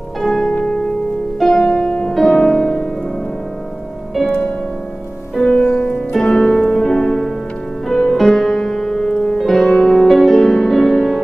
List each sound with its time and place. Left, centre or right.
0.2 s music: centre
5.5 s music: left
5.9 s music: centre